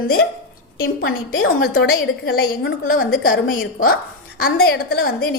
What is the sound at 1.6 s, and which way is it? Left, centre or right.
A woman's voice, left.